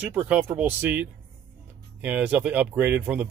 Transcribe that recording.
Super comfortable seat, and it's definitely upgraded from the